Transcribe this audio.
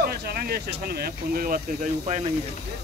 चलेंगे स्टेशन में, फोन के बात करें, कोई उपाय नहीं है।